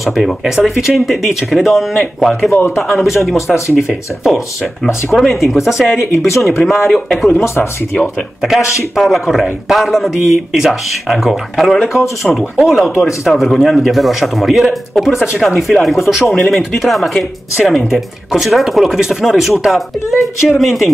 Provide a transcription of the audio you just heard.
Sapevo. È stata efficiente, dice che le donne qualche volta hanno bisogno di mostrarsi indifese. Forse, ma sicuramente in questa serie il bisogno primario è quello di mostrarsi idiote. Takashi parla con Rei, parlano di Hisashi ancora. Allora le cose sono due. O l'autore si stava vergognando di averlo lasciato morire, oppure sta cercando di infilare in questo show un elemento di trama che, seriamente, considerato quello che ho visto finora, risulta leggermente.